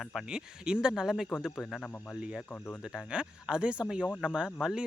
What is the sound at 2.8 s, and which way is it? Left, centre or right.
Speech, centre.